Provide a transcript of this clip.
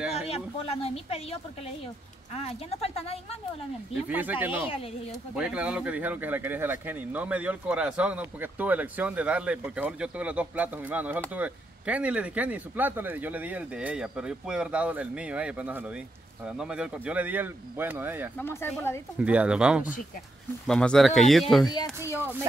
Todavía por la Noemí pedí yo porque le dije, ah, ya no falta nadie más, me dijo la Noemí. Bien falta Y fíjese que no. ella, le dije yo. Voy a aclarar lo que dijeron que se la quería hacer a Kenny. No me dio el corazón, no, porque tuve elección de darle, porque solo yo tuve los dos platos en mi mano. Yo solo tuve, Kenny, le dije, Kenny, su plato, le di, yo le di el de ella, pero yo pude haber dado el mío a ella, pero no se lo di. O sea, no me dio el corazón, yo le di el bueno a ella. Vamos a hacer voladito. Diablo, vamos. Vamos a hacer aquellito. Sí, yo me